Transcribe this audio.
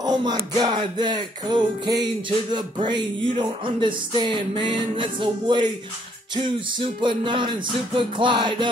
Oh my God, that cocaine to the brain. You don't understand, man. That's a way to Super 9, Super Clyde.